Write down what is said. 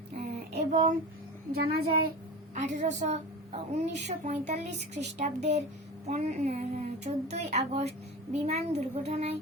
এবং জানা যায় 1945 খ্রিস্টাব্দের 14ই আগস্ট বিমান দুর্ঘটনায়।